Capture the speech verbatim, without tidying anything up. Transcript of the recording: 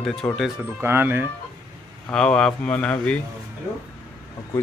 छोटे से दुकान है, आओ आप मन ह भी। और कुछ।